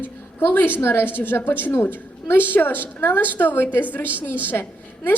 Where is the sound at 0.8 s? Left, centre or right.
Left.